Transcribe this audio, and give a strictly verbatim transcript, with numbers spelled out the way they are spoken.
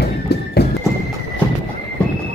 (no speech)